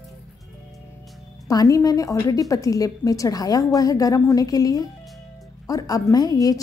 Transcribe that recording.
पानी मैंने ऑलरेडी पतीले में चढ़ाया हुआ है गर्म होने के लिए और अब मैं ये